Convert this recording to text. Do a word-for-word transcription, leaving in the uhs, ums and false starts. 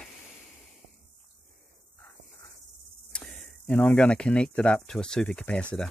And I'm going to connect it up to a supercapacitor.